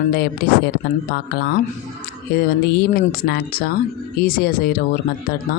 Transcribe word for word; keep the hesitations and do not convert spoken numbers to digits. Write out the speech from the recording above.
உருண்டை எப்படி செய்கிறதுன்னு பார்க்கலாம். இது வந்து ஈவினிங் ஸ்நாக்ஸாக ஈஸியாக செய்கிற ஒரு மெத்தட் தான்.